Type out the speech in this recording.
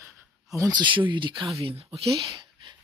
I want to show you the carving, okay?